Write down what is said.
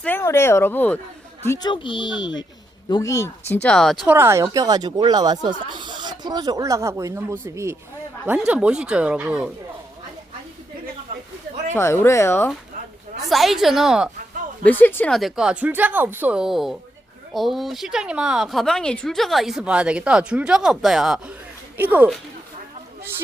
생을 해요, 여러분. 뒤쪽이 여기 진짜 철화 엮여가지고 올라와서 싹 풀어져 올라가고 있는 모습이 완전 멋있죠, 여러분. 자, 요래요. 사이즈는 몇 cm나 될까? 줄자가 없어요. 어우, 실장님아, 가방에 줄자가 있어 봐야 되겠다. 줄자가 없다, 야. 이거.